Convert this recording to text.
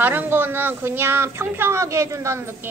다른 거는 그냥 평평하게 해준다는 느낌.